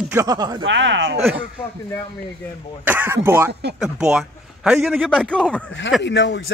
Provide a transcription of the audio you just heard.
God. Wow. Don't you ever fucking doubt me again, boy. Boy. Boy. How are you going to get back over? How do you know exactly?